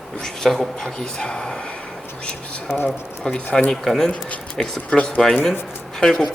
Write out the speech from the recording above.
64 곱하기 4, 64 곱하기 4니까는 x 플러스 y는 8.